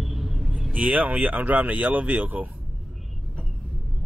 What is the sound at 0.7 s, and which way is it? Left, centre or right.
Speech, right.